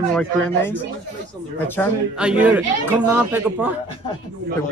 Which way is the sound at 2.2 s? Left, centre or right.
Centre.